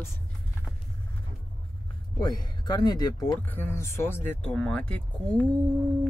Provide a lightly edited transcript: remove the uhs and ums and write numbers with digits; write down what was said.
Oi, carne de porc în sos de tomate cu.